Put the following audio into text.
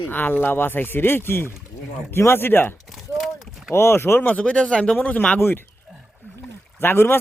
আল্লাহ বাঁচাইছে রে। কি কি মাছ এটা? ও শোল মাছ কইতাছ, আমি তো মনে হচ্ছে মাগুর জাগুর মাছ।